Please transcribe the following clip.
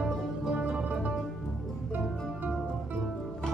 (no speech)